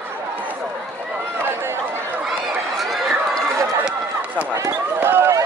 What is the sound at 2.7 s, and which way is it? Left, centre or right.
Run, centre.